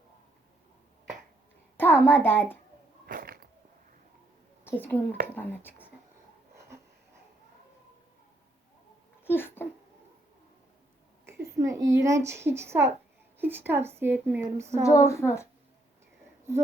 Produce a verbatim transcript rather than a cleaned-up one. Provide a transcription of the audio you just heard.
Tamam hadi hadi. Keşke yumurta bana çıksa. Küstüm. Küsme, iğrenç, hiç hiç tavsiye etmiyorum. Sağ Zor zor.